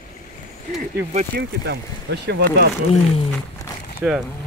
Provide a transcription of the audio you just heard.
И в ботинке там вообще вода, смотри. Ща.